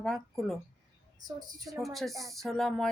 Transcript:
বাঘগুলো সর্ষে ছোলা। সর্ষে ছোলা।